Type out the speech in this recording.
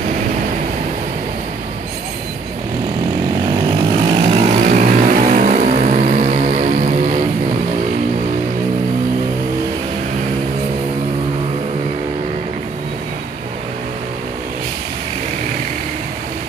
(no speech)